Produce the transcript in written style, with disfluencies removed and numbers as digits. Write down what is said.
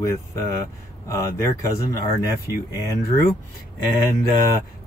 With their cousin, our nephew Andrew, and.